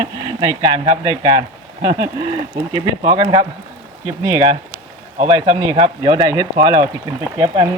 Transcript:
ในการครับได้การ ผมเก็บเห็ดเพาะกันครับคลิปนี้กัน เอาไว้ซ้ำนี้ครับเดี๋ยวได้เห็ดเพาะเราสิขึ้นไปเก็บอัน